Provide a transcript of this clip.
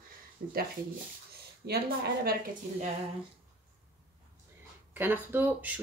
الداخلية. يلا على بركة الله. كناخذوا شوية.